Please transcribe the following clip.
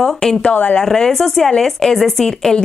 En todas las redes sociales, es decir, el